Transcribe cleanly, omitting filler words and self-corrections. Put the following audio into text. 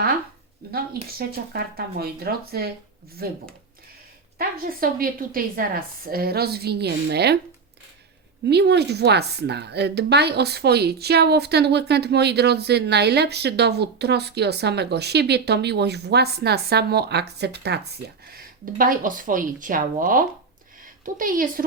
No i trzecia karta, moi drodzy, wybór. Także sobie tutaj zaraz rozwiniemy. Miłość własna. Dbaj o swoje ciało w ten weekend, moi drodzy. Najlepszy dowód troski o samego siebie to miłość własna, samoakceptacja. Dbaj o swoje ciało. Tutaj jest